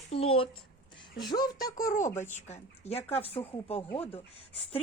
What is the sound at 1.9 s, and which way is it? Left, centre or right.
Speech, left.